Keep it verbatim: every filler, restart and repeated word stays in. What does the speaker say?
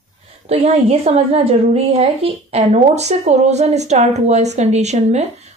तो यहाँ ये समझना जरूरी है कि एनोड से कोरोजन स्टार्ट हुआ इस कंडीशन में।